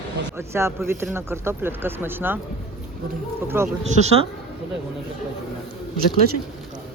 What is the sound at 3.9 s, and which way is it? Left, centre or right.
Speech, right.